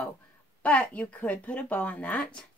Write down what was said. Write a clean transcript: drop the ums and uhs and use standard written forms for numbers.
But you could put a bow on that.